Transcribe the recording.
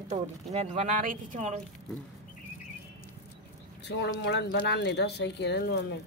तोड़ी थी, मैं तो बना रही थी छोड़। छोड़ मुड़न बनाने दो, सही कह रहे हैं।